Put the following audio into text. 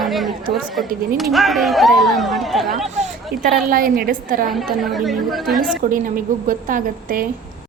ನಿಮಗೆ ತೋರಿಸ್ಕೊಟ್ಟಿದ್ದೀನಿ. ನಿಮ್ಮ ಕಡೆ ಈ ಥರ ಎಲ್ಲ ಮಾಡ್ತಾರಾ, ಈ ಥರ ಎಲ್ಲ ನಡೆಸ್ತಾರಾ ಅಂತ ನೋಡಿ ನೀವು ತಿಳಿಸ್ಕೊಡಿ, ನಮಗೂ ಗೊತ್ತಾಗತ್ತೆ.